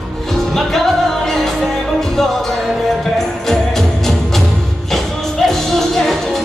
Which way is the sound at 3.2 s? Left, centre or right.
Centre.